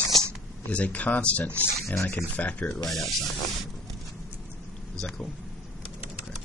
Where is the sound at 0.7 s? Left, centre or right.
Left.